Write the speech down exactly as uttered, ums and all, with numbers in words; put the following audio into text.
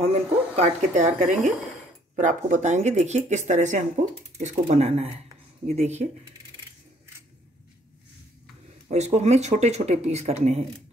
हम इनको काट के तैयार करेंगे, फिर आपको बताएंगे। देखिए किस तरह से हमको इसको बनाना है। ये देखिए, और इसको हमें छोटे छोटे पीस करने हैं।